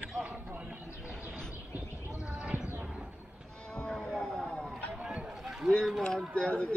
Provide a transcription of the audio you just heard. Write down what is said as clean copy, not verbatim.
Jemand, der sich